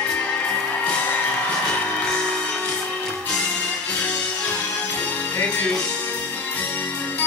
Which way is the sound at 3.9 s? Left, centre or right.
Centre.